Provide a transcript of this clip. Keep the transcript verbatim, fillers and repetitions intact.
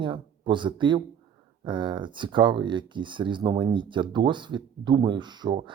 Позитив, е, цікавий якийсь різноманіття, досвід. Думаю, що